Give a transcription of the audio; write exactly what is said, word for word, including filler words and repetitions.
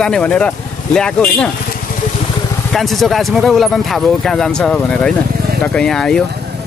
जाने भनेर ल्याएको होइन। कान्छी चोक आएपछि मात्रै उसलाई पनि थाहा भयो कहाँ जान्छ भनेर होइन। टक्क यहाँ आयो।